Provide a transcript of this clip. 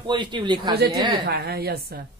Positive लिखा positive लिखा है, यस सर।